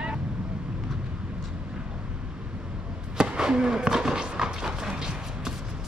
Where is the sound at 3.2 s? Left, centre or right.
Centre.